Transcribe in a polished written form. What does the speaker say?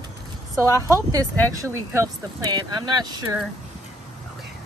So I hope this actually helps the plant. I'm not sure. Okay.